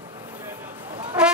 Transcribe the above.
(no speech)